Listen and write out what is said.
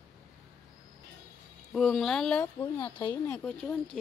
Vườn lá lớp của nhà Thủy này cô chú anh chị.